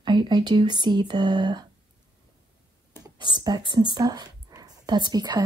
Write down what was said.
I do see the specks and stuff. That's because